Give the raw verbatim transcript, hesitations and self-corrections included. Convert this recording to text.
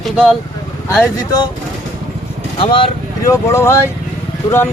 দল আয়োজিত আমার প্রিয় বড় ভাই তুরান।